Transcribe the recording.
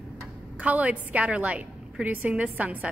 Colloids scatter light, producing this sunset.